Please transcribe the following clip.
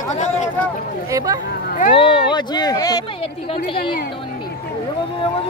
ए बघ. हो हो आजी. ए बघ, हे तिघांचे एक दोन मी.